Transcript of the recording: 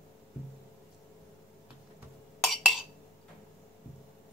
(no speech)